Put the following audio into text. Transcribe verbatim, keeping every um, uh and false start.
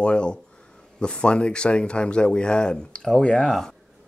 Oil. The fun, exciting times that we had. Oh, yeah.